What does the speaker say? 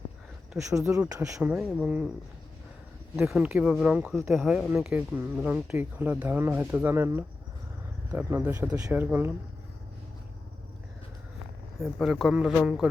তো সূর্যের ওঠার সময় এবং দেখুন কীভাবে রং খুলতে হয়। অনেকে রংটি খোলার ধারণা হয়তো জানেন না, তো আপনাদের সাথে শেয়ার করলাম। এরপরে কমলা রং।